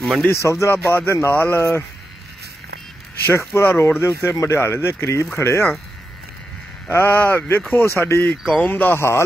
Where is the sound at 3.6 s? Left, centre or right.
Left.